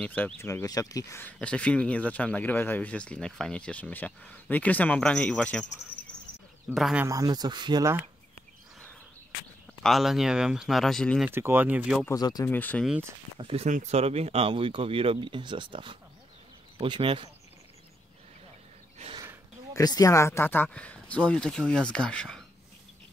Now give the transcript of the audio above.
Nie chcę wciągać go siatki. Jeszcze filmik nie zacząłem nagrywać, a już jest linek, fajnie, cieszymy się. No i Krystian ma branie i właśnie brania mamy co chwilę. Ale nie wiem, na razie linek tylko ładnie wziął, poza tym jeszcze nic. A Krystian co robi? A, wujkowi robi zestaw. Uśmiech. Krystiana, tata złowił takiego jazgarza.